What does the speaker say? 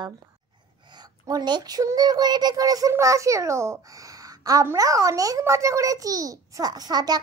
অনেক সুন্দর করে ডেকোরেশন করা ছিল। আমরা অনেক মজা করেছি। সাদা।